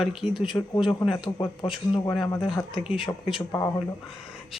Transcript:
আর কি দুজন, ও যখন এত পছন্দ করে আমাদের হাত থেকেই সব কিছু পাওয়া হলো।